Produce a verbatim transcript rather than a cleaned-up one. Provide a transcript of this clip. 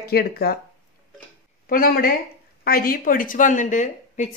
എടുക്കുക. ഇപ്പോൾ നമ്മുടെ അരി പൊടിച്ച് വന്നിട്ടുണ്ട്. മിക്സി.